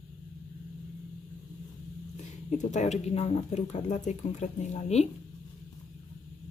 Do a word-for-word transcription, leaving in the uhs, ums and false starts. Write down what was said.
I tutaj oryginalna peruka dla tej konkretnej lali.